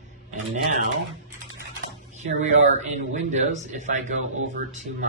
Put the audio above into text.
And now, here we are in Windows. If I go over to